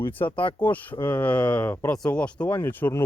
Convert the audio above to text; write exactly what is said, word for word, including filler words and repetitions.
Також е, працевлаштування.